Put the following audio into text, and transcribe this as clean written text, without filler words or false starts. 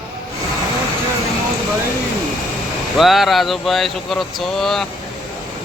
વાહ રાજુભાઈ, શું કરો છો?